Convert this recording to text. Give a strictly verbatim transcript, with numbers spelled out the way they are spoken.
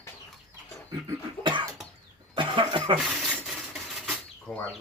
Không ăn.